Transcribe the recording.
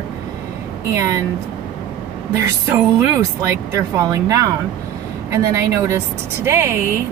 and they're so loose, like they're falling down. And then I noticed today